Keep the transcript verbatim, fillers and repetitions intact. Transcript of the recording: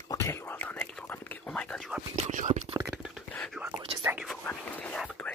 Okay, you're all done. Thank you for coming. Oh my god, you are beautiful. You are beautiful. You are gorgeous. Thank you for coming. Have a great.